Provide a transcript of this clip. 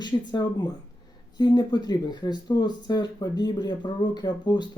Душі це обман. Їй не потрібен Христос, церква, Біблія, пророки, апостоли.